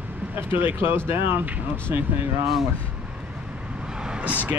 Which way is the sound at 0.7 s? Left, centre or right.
Right.